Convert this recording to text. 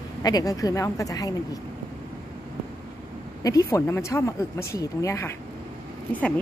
แล้วเดี๋ยวกลางคืนแม่อ้อมก็จะให้มันอีก ในพี่ฝนนะมันชอบมาอึมาฉี่ตรงเนี้ยค่ะ นิสัยไม่